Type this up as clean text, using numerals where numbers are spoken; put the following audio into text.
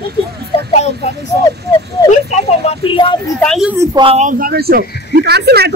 Take it to by observation. This type of material, we can use it for our observation. You can see my.